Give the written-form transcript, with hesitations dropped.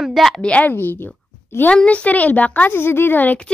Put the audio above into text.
نبدأ بالفيديو. اليوم نشتري الباقات الجديدة ونكتب.